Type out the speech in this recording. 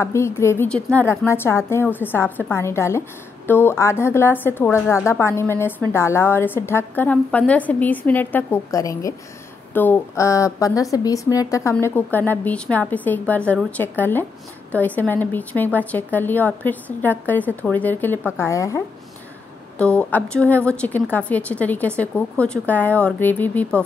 आप भी ग्रेवी जितना रखना चाहते हैं उस हिसाब से पानी डालें। तो आधा ग्लास से थोड़ा ज़्यादा पानी मैंने इसमें डाला और इसे ढककर हम 15 से 20 मिनट तक कुक करेंगे। तो 15 से 20 मिनट तक हमने कुक करना। बीच में आप इसे एक बार ज़रूर चेक कर लें। तो इसे मैंने बीच में एक बार चेक कर लिया और फिर से ढक कर इसे थोड़ी देर के लिए पकाया है। तो अब जो है वो चिकन काफ़ी अच्छी तरीके से कुक हो चुका है और ग्रेवी भी।